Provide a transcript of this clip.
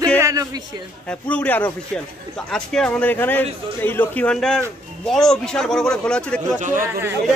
Unofficial. হ্যাঁ, পুরোপুরি unofficial. তো আজকে আমাদের এখানে এই লক্ষ্মী ভান্ডার বড়, বিশাল বড় করে খোলা হচ্ছে, দেখতে পাচ্ছ। এটা।